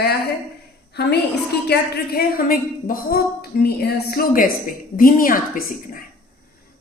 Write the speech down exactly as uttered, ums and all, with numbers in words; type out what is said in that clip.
है। हमें इसकी क्या ट्रिक है, हमें बहुत स्लो गैस पे, धीमी आंच पे सेकना है।